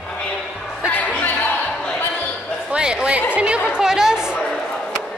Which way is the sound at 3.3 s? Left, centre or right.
Centre.